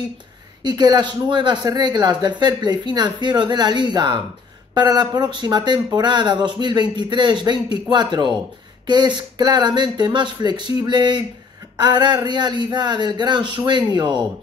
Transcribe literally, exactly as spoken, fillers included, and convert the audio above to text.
Y que las nuevas reglas del fair play financiero de la liga para la próxima temporada dos mil veintitrés veinticuatro, que es claramente más flexible, hará realidad el gran sueño.